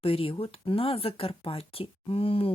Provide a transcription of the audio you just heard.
Період на Закарпатті.